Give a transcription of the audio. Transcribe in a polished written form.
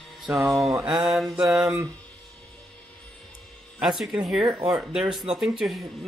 So, and as you can hear, or there's nothing to